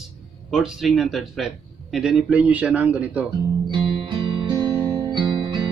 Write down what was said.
Fourth string ng third fret. And then i-play nyo siya ng ganito.